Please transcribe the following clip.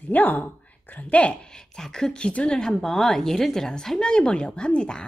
그런데 자, 그 기준을 한번 예를 들어서 설명해 보려고 합니다.